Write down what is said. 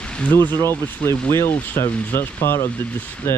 Those are obviously whale sounds. That's part of the